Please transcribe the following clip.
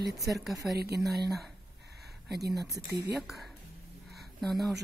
Церковь оригинальна, 11 век, но она уже